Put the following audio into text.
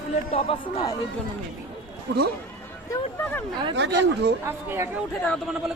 ফুলের টপ আছে না, এর জন্য মেবি। উঠো, একাই উঠো। আজকে একা উঠে দেখো, তোমার বলে।